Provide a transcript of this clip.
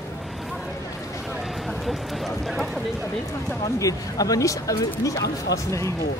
Da kannst du an den kannst du rangehen, aber nicht anfassen, Ringo.